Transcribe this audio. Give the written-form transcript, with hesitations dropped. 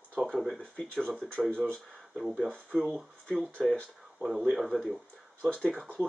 talking about the features of the trousers. There will be a full field test on a later video. So let's take a close